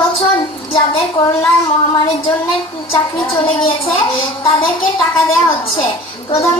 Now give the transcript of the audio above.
বছর যাদের করোনা মহামারীর জন্য চাকরি চলে গিয়েছে তাদেরকে টাকা দেওয়া হচ্ছে। প্রধান।